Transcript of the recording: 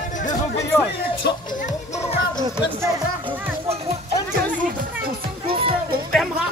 This will be yours.